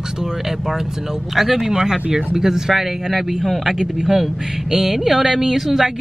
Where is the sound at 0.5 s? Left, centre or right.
Centre.